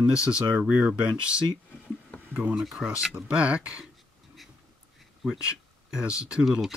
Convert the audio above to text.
And this is our rear bench seat going across the back, which has two little